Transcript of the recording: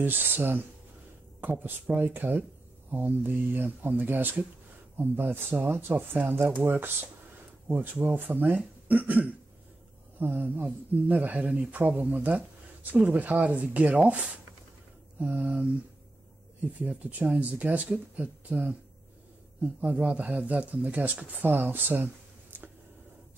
Use copper spray coat on the gasket on both sides. I've found that works well for me. I've never had any problem with that. It's a little bit harder to get off if you have to change the gasket, but I'd rather have that than the gasket fail. So.